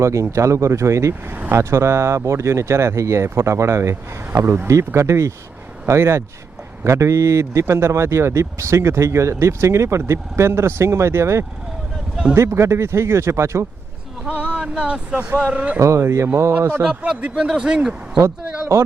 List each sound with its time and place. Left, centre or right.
0.0 s speech: right
1.3 s vehicle: right
1.5 s speech: right
4.4 s speech: right
14.3 s a sound: right
14.6 s speech: centre
15.8 s speech: right
16.0 s speech: right
17.2 s speech: centre